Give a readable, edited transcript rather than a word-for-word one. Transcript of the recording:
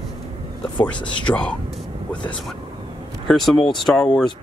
The Force is strong with this one. Here's some old Star Wars